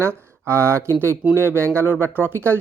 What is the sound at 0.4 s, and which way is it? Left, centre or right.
Speech, right.